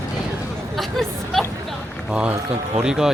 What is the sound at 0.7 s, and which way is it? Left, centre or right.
Hubbub, centre.